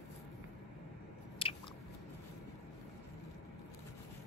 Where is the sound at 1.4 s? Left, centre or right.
Centre.